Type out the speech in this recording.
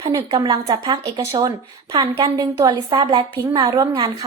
ผนึกกำลังจากภาคเอกชน ผ่านการดึงตัวลิซ่าแบล็คพิงค์มาร่วมงานค่ะ